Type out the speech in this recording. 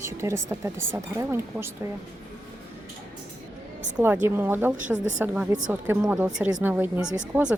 450 гривень коштує. В складі модал 62% модал – це різновидність віскози.